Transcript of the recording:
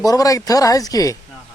बरोबर आहे, थर आहेच की.